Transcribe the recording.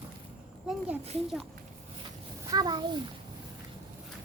เล่นแบบจิ้งจก ผ้าใบ